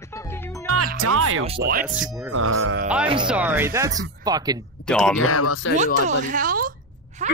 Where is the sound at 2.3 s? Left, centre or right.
Right.